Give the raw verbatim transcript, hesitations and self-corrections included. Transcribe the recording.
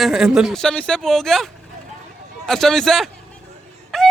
എന്താ മിസ്സേ പോകുക? ഹർഷ മിസ്സേ.